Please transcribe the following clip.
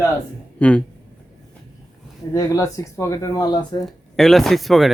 আছে। এই যে এগুলা 6 পকেটের মাল আছে। এগুলো 6 পকেট।